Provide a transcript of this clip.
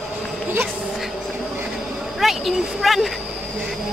Yes! Right in front.